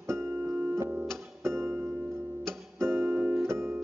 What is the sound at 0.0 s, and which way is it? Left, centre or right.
Music, right.